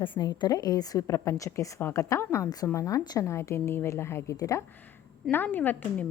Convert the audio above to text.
ಸ್ನೇಹಿತರೆ, ASV ಪ್ರಪಂಚಕ್ಕೆ ಸ್ವಾಗತ. ನಾನು ಸುಮ, ನಾನು ಚೆನ್ನಾಗಿದ್ದೀನಿ, ನೀವೆಲ್ಲ ಹೇಗಿದ್ದೀರಾ? ನಾನಿವತ್ತು ನಿಮ್ಮ